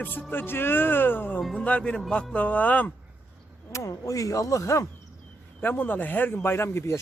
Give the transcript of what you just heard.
Sütlacım. Bunlar benim baklavam. Oy Allah'ım. Ben bunlarla her gün bayram gibi yaşıyorum.